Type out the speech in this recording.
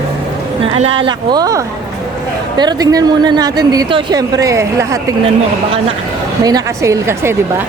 Naalala ko. Pero tingnan muna natin dito. Siyempre, lahat tingnan mo. Baka may naka-sale kasi, di ba?